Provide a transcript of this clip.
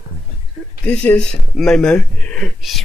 This is Momo.